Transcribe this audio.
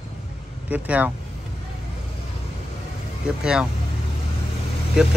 Tiếp theo. Tiếp theo. Tiếp theo.